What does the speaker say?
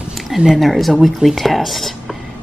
And then there is a weekly test.